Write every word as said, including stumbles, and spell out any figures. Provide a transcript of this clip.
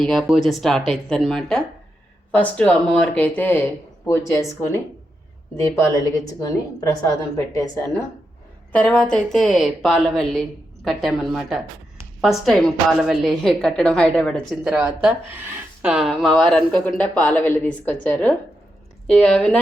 ఇక పూజ స్టార్ట్ అవుతుంది అనమాట. ఫస్ట్ అమ్మవారికి అయితే పూజ చేసుకొని దీపాలు వెలిగించుకొని ప్రసాదం పెట్టేశాను. తర్వాత అయితే పాలవల్లి కట్టామన్నమాట. ఫస్ట్ టైం పాలవల్లి కట్టడం హైదరాబాద్ వచ్చిన తర్వాత. మా వారు అనుకోకుండా పాలవల్లి తీసుకొచ్చారు. ఇక వినాయక.